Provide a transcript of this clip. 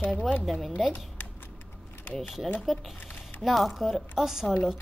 Volt, de mindegy. Ő is lelökött. Na, akkor azt hallott.